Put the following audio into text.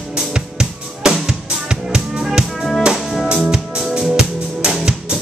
(no speech)